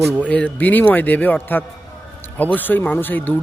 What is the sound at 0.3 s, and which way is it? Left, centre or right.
Speech, left.